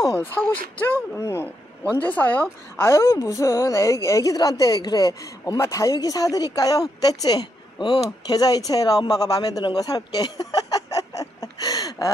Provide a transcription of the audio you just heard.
사고 싶죠? 언제 사요? 아유, 무슨 애기들한테 그래. 엄마 다육이 사드릴까요? 뗐지? 계좌이체해라. 엄마가 마음에 드는 거 살게.